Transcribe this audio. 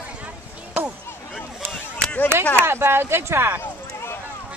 Oh. Good cut, Bo. Good try.